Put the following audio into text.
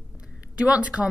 Do you want to call